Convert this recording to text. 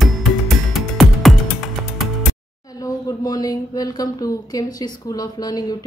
Hello, good morning. Welcome to Chemistry School of Learning YouTube.